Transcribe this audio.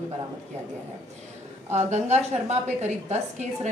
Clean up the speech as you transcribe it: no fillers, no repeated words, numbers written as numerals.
बरामद किया गया है। गंगा शर्मा पे करीब 10 केस रहे।